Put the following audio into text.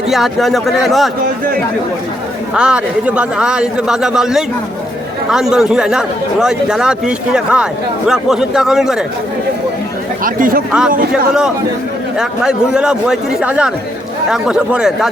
কি 8-9 লক্ষ টাকা লস। আর এই যে বাজার বাড়লেই আন্দোলন শুরু হয় না। ওরা যারা পিস কিনে খায় ওরা প্রচুর টাকা কামি করে। আর কৃষক? আর কৃষক হলো এক ভাই ভুল গেল 35,000 এক বছর পরে। তার।